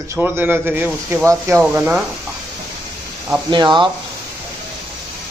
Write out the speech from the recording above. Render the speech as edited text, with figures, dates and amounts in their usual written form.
छोड़ देना चाहिए। उसके बाद क्या होगा ना, अपने आप।